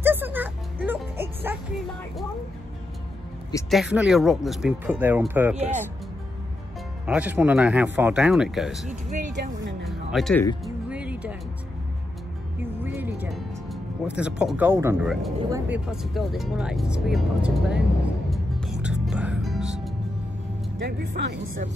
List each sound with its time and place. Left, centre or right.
0.0 s music: centre
3.7 s speech: centre
7.1 s speech: centre
9.4 s music: right
9.8 s music: centre
12.8 s music: centre
15.5 s speech: centre
18.3 s music: centre
20.8 s speech: right